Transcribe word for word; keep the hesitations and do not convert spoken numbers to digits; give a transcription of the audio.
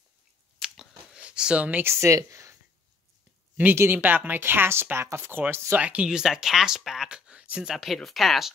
So it makes it me getting back my cash back, of course, so I can use that cash back since I paid with cash.